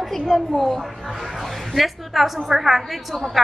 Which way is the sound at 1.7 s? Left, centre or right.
Centre.